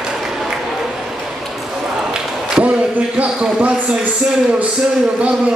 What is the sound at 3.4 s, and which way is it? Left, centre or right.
A man's voice, right.